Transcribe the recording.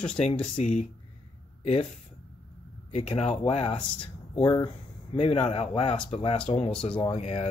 Interesting to see if it can outlast, or maybe not outlast, but last almost as long as.